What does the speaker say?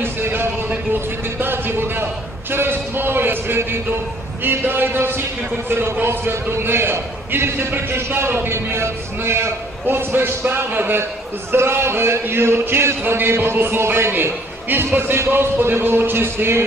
Сега, Владико, освети тази вода чрез Твоя Свети Дух и дай на всички, които се докосват до нея или се причащават и мият с нея, освещаване, здраве и очистване и благословение. И спаси, Господи, благочестиви.